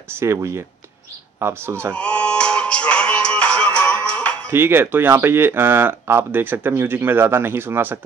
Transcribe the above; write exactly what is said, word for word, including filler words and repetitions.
Save हुई है, आप सुन सकते, ठीक है। तो यहाँ पे ये आप देख सकते हैं, म्यूजिक में ज़्यादा नहीं सुना सकता।